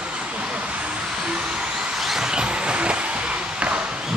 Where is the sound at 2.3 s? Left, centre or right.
Right.